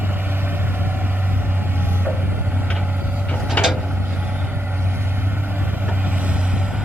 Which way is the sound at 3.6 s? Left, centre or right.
Left.